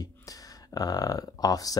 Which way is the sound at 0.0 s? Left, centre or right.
Left.